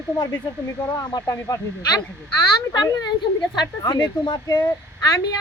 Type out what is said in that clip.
তোমার বিচার তুমি করো, আমারটা আমি পাঠিয়ে দেবো। আমি তো আপনার এখান থেকে ছাড়তেছি আমি না। তোমাকে আমি।